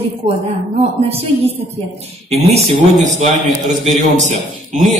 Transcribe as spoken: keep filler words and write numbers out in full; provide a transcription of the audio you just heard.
Далеко, да, но на все есть ответ. И мы сегодня с вами разберемся. Мы